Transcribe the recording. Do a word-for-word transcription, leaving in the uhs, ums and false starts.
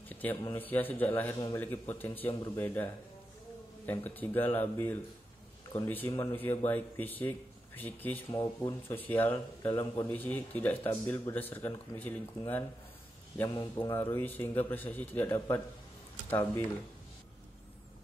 Setiap manusia sejak lahir memiliki potensi yang berbeda. Yang ketiga, labil. Kondisi manusia baik fisik, psikis maupun sosial dalam kondisi tidak stabil berdasarkan kondisi lingkungan yang mempengaruhi sehingga prestasi tidak dapat stabil.